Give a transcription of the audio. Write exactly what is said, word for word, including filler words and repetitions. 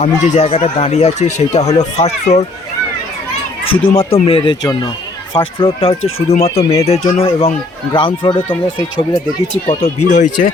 আমি যে জায়গাটা দাঁড়িয়ে আছি সেইটা হলো ফার্স্ট ফ্লোর, শুধুমাত্র মেয়েদের জন্য। ফার্স্ট ফ্লোরটা হচ্ছে শুধুমাত্র মেয়েদের জন্য এবং গ্রাউন্ড ফ্লোরে তোমরা সেই ছবিটা দেখেছি কত ভিড় হয়েছে।